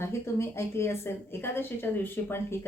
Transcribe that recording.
ही तुम्ही ऐकली असेल. एकादशीच्या दिवशी पण ही.